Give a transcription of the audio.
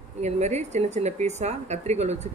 நீங்கள் இந்த மாதிரி சின்ன சின்ன பீஸாக கத்திரிக்கோல் வச்சு.